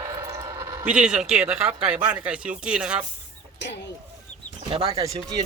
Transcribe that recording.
วิธีสังเกตนะครับ ไก่บ้านไก่ซิลกี้นะครับ ไก่บ้านไก่ซิลกี้